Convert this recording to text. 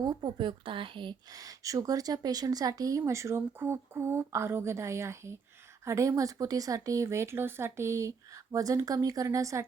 खूप उपयुक्त आहे. शुगरच्या पेशंटसाठीही मशरूम खूप खूप आरोग्यदायी आहे. हाडे मजबूतीसाठी, वेट लॉससाठी, वजन कमी करण्यासाठी.